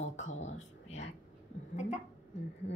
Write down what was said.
All colors, yeah. Like that? Mm-hmm.